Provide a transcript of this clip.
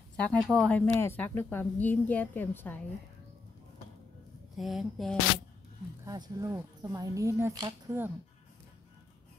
ซักให้พ่อให้แม่ซักด้วยความยิ้มแย้มแจ่มใส แสงแดด ฆ่าเชื้อโรคสมัยนี้เนี่ยซักเครื่อง